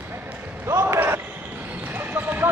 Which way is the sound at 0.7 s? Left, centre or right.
Right.